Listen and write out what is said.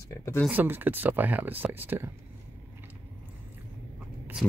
But there's some good stuff I have at sites too. Some